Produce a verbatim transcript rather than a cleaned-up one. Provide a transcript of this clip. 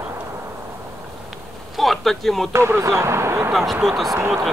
Вот таким вот образом. И там что-то смотрят.